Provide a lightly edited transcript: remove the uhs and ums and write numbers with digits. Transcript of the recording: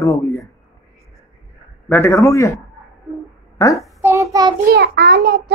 हो गई है, बैटरी खत्म हो गई है, हैं?